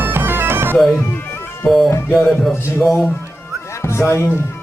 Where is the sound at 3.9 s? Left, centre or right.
Left.